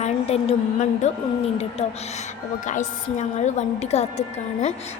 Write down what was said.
എന്റെ ഉമ്മ ഉണ്ട്, ഉണ്ണിയുണ്ട് കേട്ടോ. അപ്പോൾ ഗൈസ്, ഞങ്ങൾ വണ്ടി കാത്തിക്കാണ്.